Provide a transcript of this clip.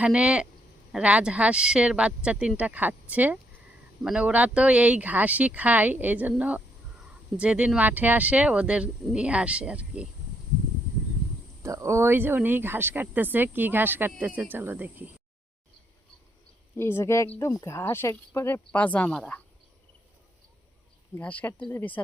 এখানে রাজহাঁসের বাচ্চা তিনটা খাচ্ছে, মানে ওরা তো এই ঘাসই খায়, এই জন্য যেদিন মাঠে আসে ওদের নিয়ে আসে আর কি। তো ওই যে উনি ঘাস কাটতেছে, কি ঘাস কাটতেছে চলো দেখি। এই জায়গায় একদম ঘাস একবারে পাজা মারা, ঘাস কাটতেছে। বিশাল।